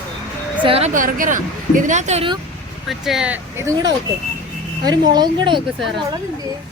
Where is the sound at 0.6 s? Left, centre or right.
Right.